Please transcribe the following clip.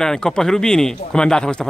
In Coppa Cherubini, com'è andata questa